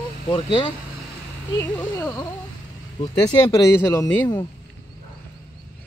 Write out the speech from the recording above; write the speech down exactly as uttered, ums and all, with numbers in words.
¿Por qué? Digo yo. Usted siempre dice lo mismo.